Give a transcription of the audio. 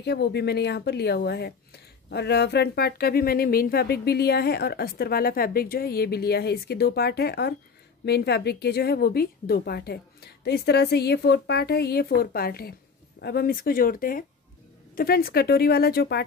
है वो भी मैंने यहाँ पर लिया हुआ है। और फ्रंट पार्ट का भी मैंने मेन फैब्रिक भी लिया है और अस्तर वाला फैब्रिक जो है ये भी लिया है। इसके दो पार्ट है और मेन फैब्रिक के जो है वो भी दो पार्ट है। तो इस तरह से ये 4 पार्ट है, ये 4 पार्ट है। अब हम इसको जोड़ते हैं। तो फ्रेंड्स कटोरी वाला जो पार्ट